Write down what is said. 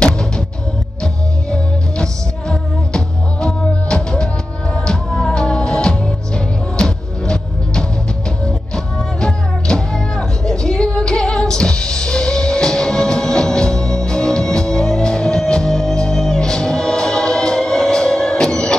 You're the sky or a bright dream. Neither care if you can't see.